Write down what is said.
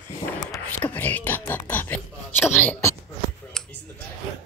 Skibidi.